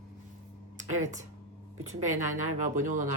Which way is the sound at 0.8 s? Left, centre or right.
Right.